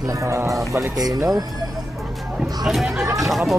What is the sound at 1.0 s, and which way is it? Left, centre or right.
Speech, right.